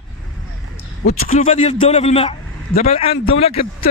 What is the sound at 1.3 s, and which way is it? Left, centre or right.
A man's voice, left.